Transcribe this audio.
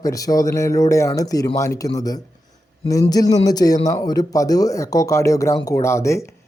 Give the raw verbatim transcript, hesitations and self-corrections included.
പരിശോധനയിലൂടെയാണ് തീരുമാനിക്കുന്നത്. നെഞ്ചിൽ നിന്ന് ചെയ്യുന്ന ഒരു പതിവ് എക്കോകാർഡിയോഗ്രാം കൂടാതെ.